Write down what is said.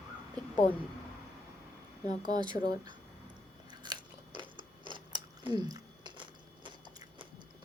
พริกป่น แล้วก็ชูรส